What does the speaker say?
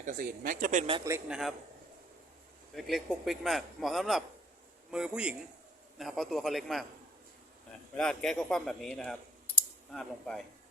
Magazine แม็กจะเป็นแม็กเล็กนะครับ เล็กๆปุ๊กปิ๊กมาก เหมาะสำหรับ มือผู้หญิงนะครับเพราะตัวเขาเล็กมาก นะเวลาอัดแก๊สก็คว่ำแบบนี้นะครับ อัดลงไป